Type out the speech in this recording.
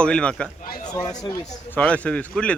गेली माका? 1626. 1626. कुठली?